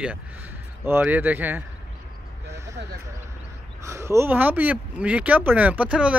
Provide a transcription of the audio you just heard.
है। और ये देखें, वो वहाँ पे ये क्या पड़े हैं, पत्थर वगैरह।